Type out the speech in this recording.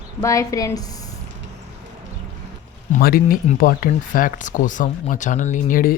Bye friends. మరిన్ని important facts కోసం మా ఛానల్ని నేడే.